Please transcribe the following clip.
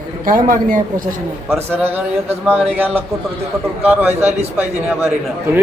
काय मागणी आहे प्रशासनाला? प्रशासनाकडे एकच मागणी घ्यायला, कठोर ते कठोर कारवाई झालीच पाहिजे या बारीनं.